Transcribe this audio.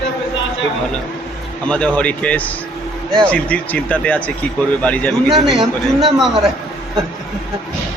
খুব ভালো। আমাদের হরিকেশ চিন্তাতে আছে কি করবে, বাড়ি যাবে কিছুদিন পরে। चूना मांग रहा है।